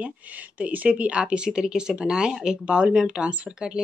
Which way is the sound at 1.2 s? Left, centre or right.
Right.